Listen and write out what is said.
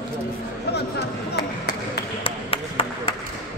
Come on, Sam, come on.